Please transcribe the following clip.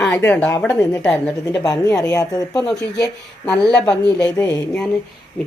ഇത് കണ്ടോ, അവിടെ നിന്നിട്ടായിരുന്നു കേട്ടോ ഇതിന്റെ ഭംഗി അറിയാത്തത്. ഇപ്പം നോക്കിക്കേ, നല്ല ഭംഗിയില്ലേ ഇത്. ഞാൻ